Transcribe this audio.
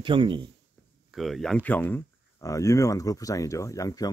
양평리, 그 양평 유명한 골프장이죠. 양평.